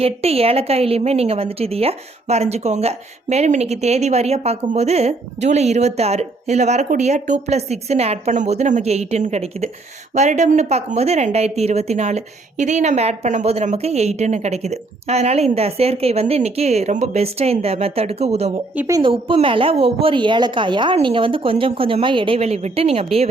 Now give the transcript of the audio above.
8 ஏலக்காயிலையுமே நீங்கள் வந்துட்டு இதைய வரைஞ்சிக்கோங்க. மேலும் இன்றைக்கி தேதி வாரியாக பார்க்கும்போது ஜூலை 26. இதில் வரக்கூடிய 2 + 6ன்னு ஆட் பண்ணும்போது நமக்கு 8ன்னு கிடைக்குது. வருடம்னு பார்க்கும்போது 2024. இதையும் நம்ம ஆட் பண்ணும்போது நமக்கு 8ன்னு கிடைக்குது. அதனால் இந்த சேர்க்கை வந்து இன்றைக்கி ரொம்ப பெஸ்ட்டாக இந்த மெத்தடுக்கு உதவும். இப்போ இந்த உப்பு மேலே ஒவ்வொரு ஏலக்காயாக நீங்கள் வந்து கொஞ்சம் கொஞ்சமாக இடைவெளி விட்டு நீங்கள் அப்படியே